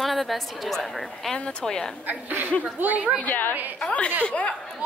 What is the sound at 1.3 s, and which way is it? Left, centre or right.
Speech, centre.